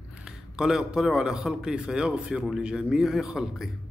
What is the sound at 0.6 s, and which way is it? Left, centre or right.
A man's voice, centre.